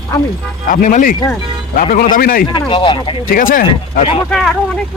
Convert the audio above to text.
আমি। আপনি মালিক? হ্যাঁ। আপনার কোনো দাবি নাই? ঠিক আছে। আচ্ছা। আমাকে আরো অনেক।